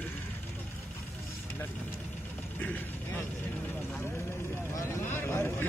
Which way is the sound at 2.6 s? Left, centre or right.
Left.